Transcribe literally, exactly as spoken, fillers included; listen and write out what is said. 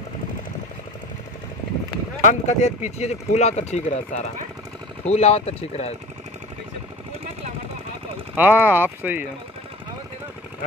हम कहते हैं पीछे जो फूल आओ तो ठीक रहा, सारा फूल आओ तो ठीक रहा। हाँ आप सही है।